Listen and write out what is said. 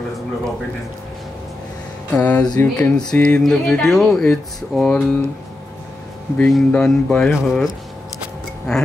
As you can see in the video, it's all being done by her.